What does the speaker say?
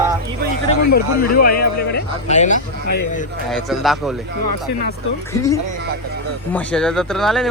इकडे पण भरपूर व्हिडिओ आहे आपल्याकडे. आहे ना? आहे, आहे. आहे, चल दाखवले. तो अक्षय नाचतो. म्हशाच्या जत्रा आले.